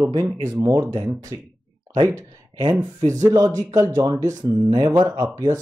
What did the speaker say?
Bilirubin is more than 3, right? And physiological jaundice never appears.